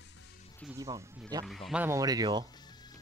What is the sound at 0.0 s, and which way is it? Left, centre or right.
Music, left.